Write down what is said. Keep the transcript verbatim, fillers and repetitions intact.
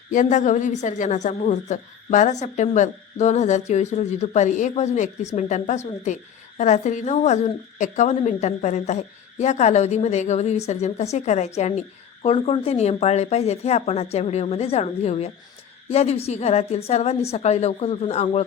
यंदा गौरी विसर्जनाचा मुहूर्त बारा सप्टेंबर दोन हजार चोवीस रोजी दुपारी एक वाजून एकतीस मिनिटांपासून ते रात्री नऊ वाजून एक्कावन्न मिनिटांपर्यंत आहे. या कालावधीमध्ये गौरी विसर्जन कसे करायचे आणि कोणकोणते नियम पाळले पाहिजेत हे आपण आजच्या व्हिडिओमध्ये जाणून घेऊया. या दिवशी घरातील सर्वांनी सकाळी लवकर उठून आंघोळ.